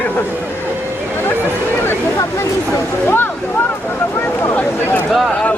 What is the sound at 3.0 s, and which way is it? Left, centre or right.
Speech, left.